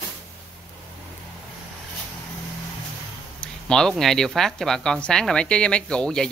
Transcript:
Mỗi một ngày đều phát cho bà con. Sáng là mấy cụ già.